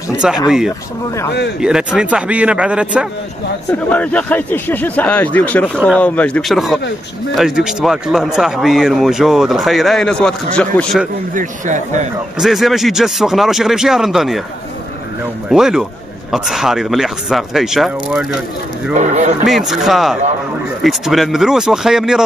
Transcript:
N taḥbiyin. Ra tnin taḥbiyin beɛda ra ta? Ac d-yukc rexxu, ac d-yukc rexxu. Ac d-yukc, tbarek Allah, n taḥbiyin mawjud lxir. Ay nas wa tqeǧǧex kuc. Zizi, maci yeǧǧa ssuq, nhar-a wa c-iɣrib ci Rremḍan ya? Walu. Ad tṣeḥḥarid mliḥ, xezzaɣ tayca. Min teqqar? Itett bnadem drus, waxxa ya mni.